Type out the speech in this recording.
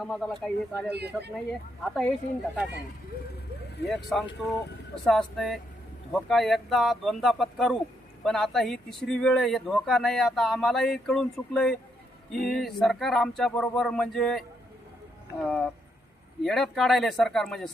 समाजाला काही यश आलेलं दिसत नाहीये. आता यश येईन का, काय सांगू? एक सांगतो, कसं असतंय, धोका एकदा दोनदा पत्करू, पण आता ही तिसरी वेळ आहे, हे धोका नाही. आता आम्हालाही कळून चुकलंय की सरकार आमच्या बरोबर म्हणजे येड्यात काढायले सरकार म्हणजे.